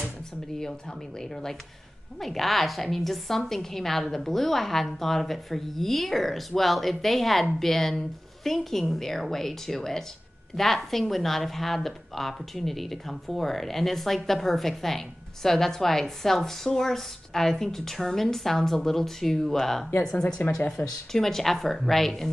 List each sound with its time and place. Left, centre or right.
0.6 s speech: centre
20.8 s speech: left
21.1 s speech: centre